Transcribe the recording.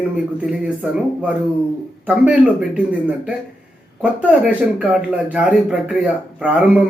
నేను మీకు తెలియజేస్తాను. వారు తంబేల్లో పెట్టింది ఏంటంటే, కొత్త రేషన్ కార్డుల జారీ ప్రక్రియ ప్రారంభం.